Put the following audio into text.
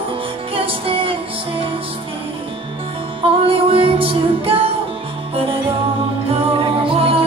'Cause this is the only way to go, but I don't know.